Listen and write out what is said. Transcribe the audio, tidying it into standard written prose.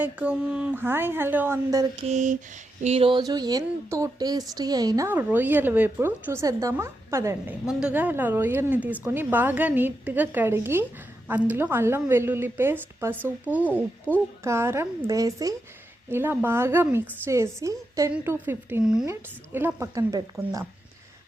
Hi hello అందరికీ. ఈరోజు ఎంతో టేస్టీ అయిన రొయ్యల వేపుడు చూసేద్దామా, పదండి. ముందుగా ఇలా రొయ్యల్ని తీసుకొని బాగా నీట్గా కడిగి అందులో అల్లం వెల్లుల్లి పేస్ట్, పసుపు, ఉప్పు, కారం వేసి ఇలా బాగా మిక్స్ చేసి 10 to 15 minutes ఇలా పక్కన పెట్టుకుందాం.